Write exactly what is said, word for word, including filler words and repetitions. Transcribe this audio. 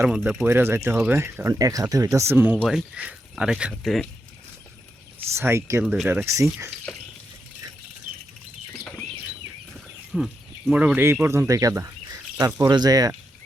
তার মধ্যে পয়রা যাইতে হবে, কারণ এক হাতে হইতাছে মোবাইল, আরেক হাতে সাইকেল ধরে রাখছি। হুম, মোটামুটি এই পর্যন্তই কাদা। তারপরে যায়।